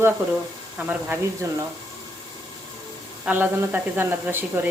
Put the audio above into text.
দোয়া করো আমার ভাবির জন্য, আল্লাহ যেন তাকে জান্নাতবাসী করে।